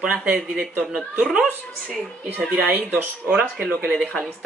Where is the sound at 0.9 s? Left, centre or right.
Centre.